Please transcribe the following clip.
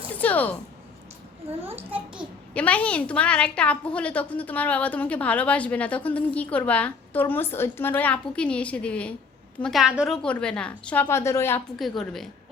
করতেছো? এ মাহিন, তোমার আর একটা আপু হলে তখন তো তোমার বাবা তোমাকে ভালোবাসবে না, তখন তুমি কি করবা? তরমুজ তোমার ওই আপুকে নিয়ে এসে দিবে, তোমাকে আদরও করবে না, সব আদর ওই আপুকে করবে।